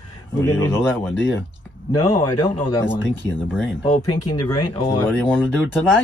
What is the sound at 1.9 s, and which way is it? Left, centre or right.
Speech, left.